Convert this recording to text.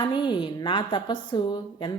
కానీ నా తపస్సు.